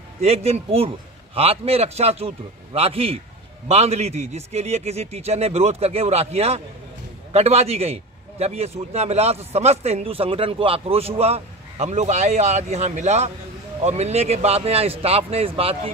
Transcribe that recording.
एक दिन पूर्व हाथ में रक्षा सूत्र राखी बांध ली थी, जिसके लिए किसी टीचर ने विरोध करके वो राखियां कटवा दी गईं। जब ये सूचना मिला तो समस्त हिंदू संगठन को आक्रोश हुआ। हम लोग आए, आज यहाँ मिला और मिलने के बाद में यहाँ स्टाफ ने इस बात की।